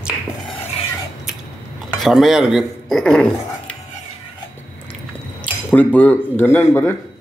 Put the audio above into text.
செமையாக இருக்குது. புளிப்பு. இது என்ன என்பது?